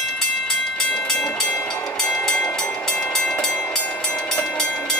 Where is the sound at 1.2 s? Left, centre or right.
Centre.